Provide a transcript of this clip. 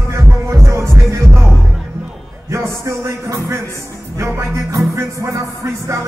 Take it low. Y'all still ain't convinced. Y'all might get convinced when I freestyle.